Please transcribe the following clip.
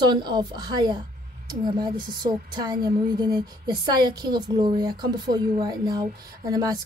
Son of Ahaya. Where am I? This is so tiny. I'm reading it. Yesiah, King of Glory, I come before you right now, and I'm asking.